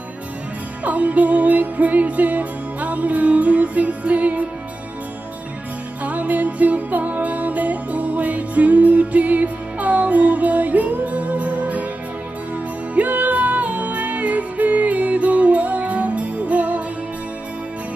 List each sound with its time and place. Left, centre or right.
0.8 s music: right
6.0 s music: right
12.9 s music: right